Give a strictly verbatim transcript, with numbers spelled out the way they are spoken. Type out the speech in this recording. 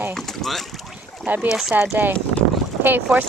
What? That'd be a sad day. Okay, four.